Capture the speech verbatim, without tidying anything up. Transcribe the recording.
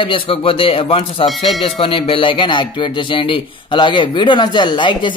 చేసుకోకపోతే once subscribe చేసుకొని bell icon activate చేసేయండి. అలాగే వీడియో నచ్చితే లైక్ చేసి.